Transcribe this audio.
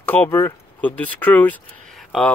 cover, put the screws.